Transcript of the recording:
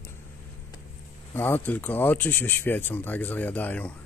A, tylko oczy się świecą, tak zajadają.